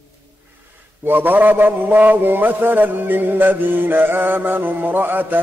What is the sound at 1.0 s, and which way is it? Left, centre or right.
A man's voice, right.